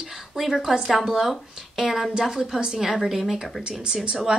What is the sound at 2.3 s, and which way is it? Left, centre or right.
A woman's voice, centre.